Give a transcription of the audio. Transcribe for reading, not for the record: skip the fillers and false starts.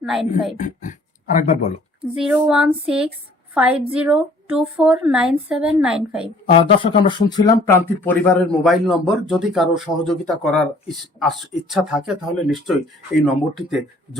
95। আরেকবার বলো। 01650249795। দর্শক, আমরা শুনছিলাম প্রান্তিক পরিবারের মোবাইল নম্বর। যদি কারো সহযোগিতা করার ইচ্ছা থাকে তাহলে নিশ্চয়ই এই নম্বরটিতে।